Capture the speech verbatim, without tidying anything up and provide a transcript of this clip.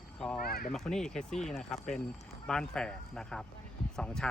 ก็เดอะมาโคนี่เคซี่นะครับเป็นบ้านแฝดนะครับสองชั้น.